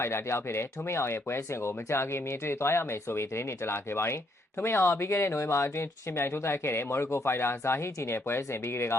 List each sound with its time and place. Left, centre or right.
0.0 s speech: left